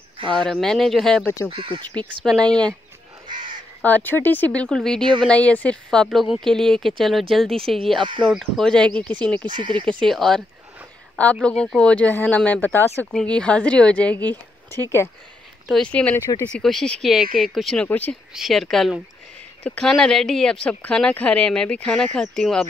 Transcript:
और मैंने जो है बच्चों की कुछ पिक्स बनाई हैं और छोटी सी बिल्कुल वीडियो बनाई है सिर्फ आप लोगों के लिए कि चलो जल्दी से ये अपलोड हो जाएगी किसी न किसी तरीके से और आप लोगों को जो है ना मैं बता सकूँगी, हाज़िरी हो जाएगी, ठीक है। तो इसलिए मैंने छोटी सी कोशिश की है कि कुछ ना कुछ शेयर कर लूँ। तो खाना रेडी है, अब सब खाना खा रहे हैं, मैं भी खाना खाती हूँ। अब।